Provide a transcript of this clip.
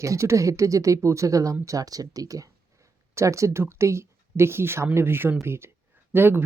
কিছুটা হেঁটে যেতেই পৌঁছে গেলাম চার্চের দিকে। চার্চে ঢুকতেই দেখি সামনে ভীষণ ভিড়। যাই হোক।